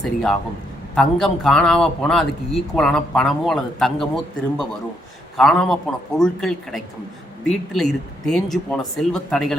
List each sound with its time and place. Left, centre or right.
0.0 s a man's voice: centre